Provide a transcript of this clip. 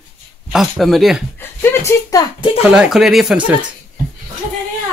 Ah, vem är det? Nej men titta! Titta här! Kolla, kolla i det fönstret. Kolla där är.